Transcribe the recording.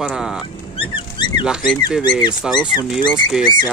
Para la gente de Estados Unidos que se